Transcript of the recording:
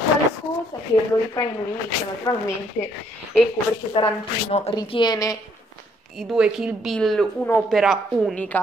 Qualcosa che lo ritrae in un inizio, naturalmente. Ecco perché Tarantino ritiene i due Kill Bill un'opera unica.